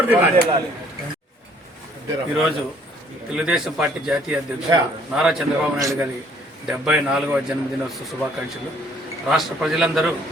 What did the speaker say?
ఈరోజు తెలుగుదేశం పార్టీ జాతీయ అధ్యక్షుడు నారా చంద్రబాబు నాయుడు గారి 74వ జన్మదినోత్సవ శుభాకాంక్షలు. రాష్ట్ర ప్రజలందరూ.